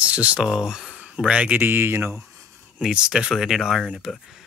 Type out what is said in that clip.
It's just all raggedy, you know, needs definitely I need to iron it, but